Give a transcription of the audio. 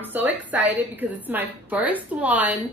I'm so excited because it's my first one.